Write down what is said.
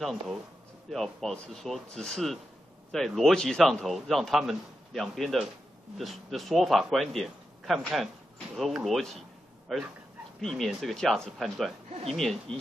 上头要保持说，只是在逻辑上头让他们两边的说法观点看不看合乎逻辑，而避免这个价值判断，以免影。